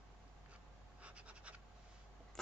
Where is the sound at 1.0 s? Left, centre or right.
Centre.